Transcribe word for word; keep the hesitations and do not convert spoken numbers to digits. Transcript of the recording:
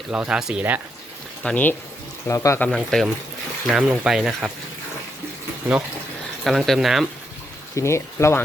เราทาสีแล้ว ตอนนี้เราก็กำลังเติมน้ำลงไปนะครับ เนาะ กำลังเติมน้ำ ทีนี้ระหว่าง